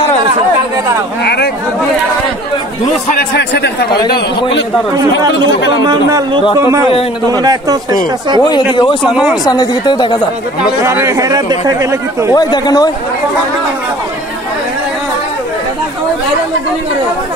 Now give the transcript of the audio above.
আরে দুনো সাড়ে সাড়ে একসাথে। ওই এদিকে, ওই সামনে, ওই সামনের দিকে দেখা যায়। আরে হেরা দেখা গেলে কি তো? ওই দেখেন, ওই।